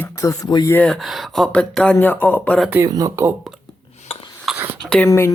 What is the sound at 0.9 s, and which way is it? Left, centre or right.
Speech, centre.